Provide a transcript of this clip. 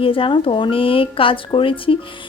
জানো তো অনেক কাজ করেছি।